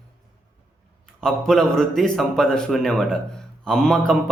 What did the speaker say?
అప్పుల వృద్ధి, సంపద శూన్యమట. అమ్మకం.